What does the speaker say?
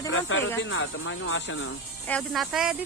De manteiga. Prefere o de nata, mas não acha não. É, o de nata é